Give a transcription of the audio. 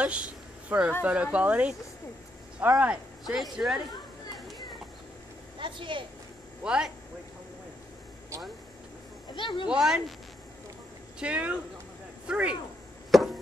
For photo quality. All right, Chase, you ready? That's it. What? Wait, tell me when. 1, 1, 2, 3.